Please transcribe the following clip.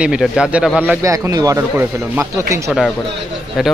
Limited, যার যেটা ভালো লাগবে এখনই অর্ডার করে ফেলুন, মাত্র 300 টাকা করে। এটা।